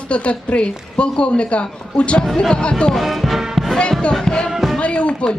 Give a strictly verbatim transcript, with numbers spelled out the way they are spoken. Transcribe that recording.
Три полковника, учасника АТО, сектор М, Маріуполь.